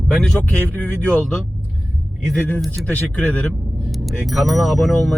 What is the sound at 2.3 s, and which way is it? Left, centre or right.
Speech, left.